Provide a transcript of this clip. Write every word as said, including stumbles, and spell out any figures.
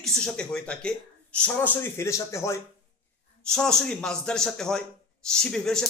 কিছুর সাথে হয়ে থাকে, সরাসরি ফেলের সাথে হয়, সরাসরি মাজদারের সাথে হয়, শিবে ফেলের সাথে।